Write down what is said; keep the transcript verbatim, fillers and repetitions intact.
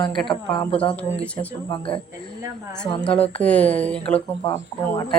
கேட்டால் பாம்பு தான் தூங்கிச்சுன்னு சொல்லுவாங்க. ஸோ அந்தளவுக்கு எங்களுக்கும் பாம்புக்கும்.